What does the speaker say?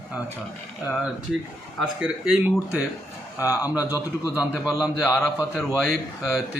আচ্ছা, ঠিক আজকের এই মুহূর্তে আমরা যতটুকু জানতে পারলাম যে আরাফাতের ওয়াইফ।